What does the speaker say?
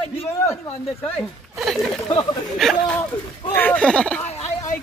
भन्दैछ है।